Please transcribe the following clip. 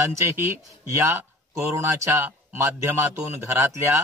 या कोरोनाच्या माध्यमातून घरातल्या.